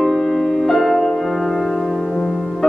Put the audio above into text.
(no speech)